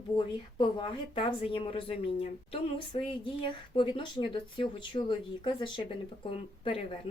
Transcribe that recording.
Любові, поваги та взаєморозуміння. Тому в своїх діях по відношенню до цього чоловіка за шибеником перевернутим.